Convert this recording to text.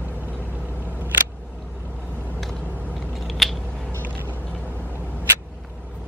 (no speech)